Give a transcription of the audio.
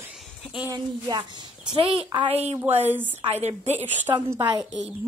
And yeah, today I was either bit or stung by a